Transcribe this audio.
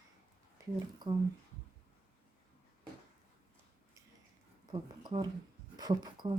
Piórko. Popcorn, popcorn.